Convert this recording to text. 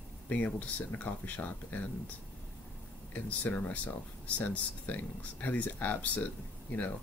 Being able to sit in a coffee shop and center myself, sense things, have these apps that, you know,